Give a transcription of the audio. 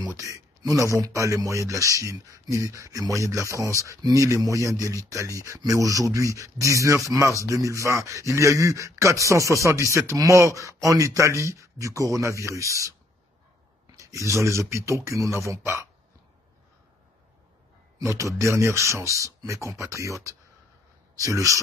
Te. Nous n'avons pas les moyens de la Chine, ni les moyens de la France, ni les moyens de l'Italie. Mais aujourd'hui, 19 mars 2020, il y a eu 477 morts en Italie du coronavirus. Ils ont les hôpitaux que nous n'avons pas. Notre dernière chance, mes compatriotes, c'est le